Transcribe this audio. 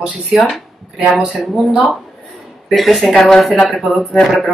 Posición, creamos el mundo. Pepe se encargó de hacer la preproducción.